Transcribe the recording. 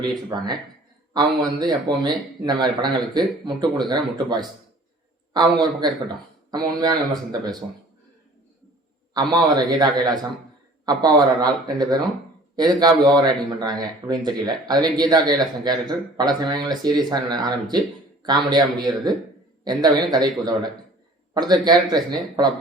சொல்லிட்டு இருப்பாங்க. அவங்க வந்து எப்போவுமே இந்த மாதிரி படங்களுக்கு முட்டு கொடுக்குற முட்டு பாய்ஸ். அவங்க ஒரு பக்கம் இருக்கட்டும், நம்ம உண்மையான விமர்சனத்தை பேசுவோம். அம்மா வர கீதா கைலாசம், அப்பா வர லால் ரெண்டு பேரும் எதுக்காக அப்படி ஓவர் ஆக்டிங் பண்ணுறாங்க அப்படின்னு தெரியல. அதுலேயும் கீதா கைலாசம் கேரக்டர் பல சமயங்களில் சீரியஸாக ஆரம்பித்து காமெடியாக முடிகிறது. எந்த வகையிலும் கதைக்கு உதவலை. படத்துக்கு கேரக்டரேஷனே குழப்பம்.